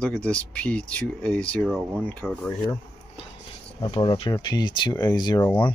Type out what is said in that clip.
Look at this P2A01 code right here. I brought up here P2A01.